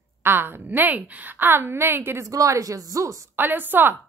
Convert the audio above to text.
Amém? Amém, queridos. Glória a Jesus. Olha só.